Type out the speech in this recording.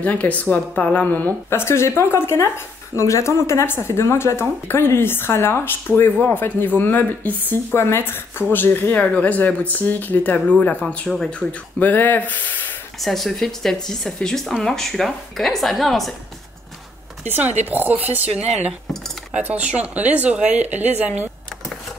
Bien qu'elle soit par là un moment. Parce que j'ai pas encore de canapé. Donc j'attends mon canapé, ça fait 2 mois que je l'attends. Et quand il sera là, je pourrai voir en fait niveau meubles ici quoi mettre pour gérer le reste de la boutique, les tableaux, la peinture et tout et tout. Bref, ça se fait petit à petit, ça fait juste un mois que je suis là. Et quand même, ça a bien avancé. Ici on est des professionnels. Attention, les oreilles, les amis.